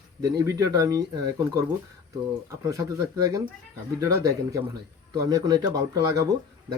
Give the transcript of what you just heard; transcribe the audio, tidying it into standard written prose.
দেন এই ভিডিওটা আমি এখন করব। তো আপনার সাথে থাকতে থাকেন, ভিডিওটা দেখেন কেমন হয়। তো আমি এখন এটা বাল্বটা লাগাবো।